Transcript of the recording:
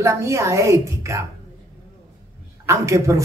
La mia etica, anche